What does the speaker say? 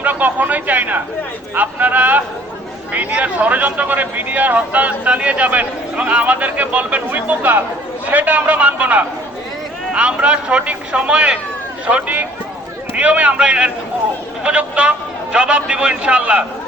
আমরা কখনোই চাই না আপনারা বিডিআর ষড়যন্ত্র করে বিডিআর হত্যা চালিয়ে যাবেন এবং আমাদেরকে বলবেন উই পোকা, সেটা আমরা মানব না। আমরা সঠিক সময়ে সঠিক নিয়মে আমরা এর উপযুক্ত জবাব দিব ইনশাআল্লাহ।